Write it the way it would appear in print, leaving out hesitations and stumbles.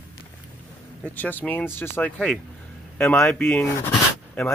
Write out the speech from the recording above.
It just means just like, hey, am I being